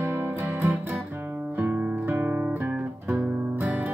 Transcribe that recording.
(no speech)